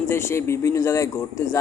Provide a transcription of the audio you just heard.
যে সে বিভিন্ন জায়গায় ঘুরতে যায়।